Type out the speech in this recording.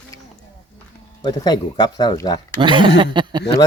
ว่าถ้าใครกูกลับซะซะ นั่นว่า